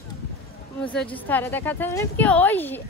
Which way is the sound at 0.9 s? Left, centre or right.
Centre.